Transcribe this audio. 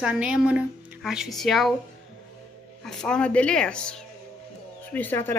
Anêmona artificial. A fauna dele é essa. O substrato era